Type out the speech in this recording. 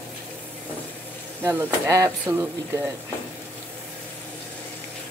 That looks absolutely good.